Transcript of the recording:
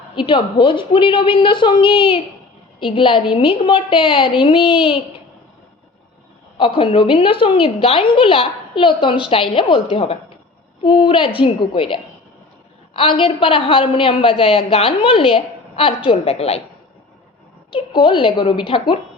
ইট ভোজপুরি রবীন্দ্রসঙ্গীত, ইগলা remake বটে, remake. অখন রবীন্দ্রসঙ্গীত গাইনগুলা লতন স্টাইলে বলতে হবে, পুরা ঝিঙ্কু কইরা। আগের পারা হারমোনিয়াম বাজায়া গান বললে আর চলবেক লাই। কি করলে গো রবি ঠাকুর?